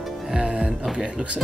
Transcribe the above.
And okay, looks like